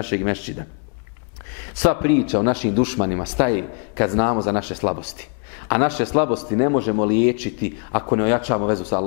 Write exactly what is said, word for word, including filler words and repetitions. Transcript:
Našeg mesdžida. Sva priča o našim dušmanima staje kad znamo za naše slabosti. A naše slabosti ne možemo liječiti ako ne ojačamo vezu sa Allahom.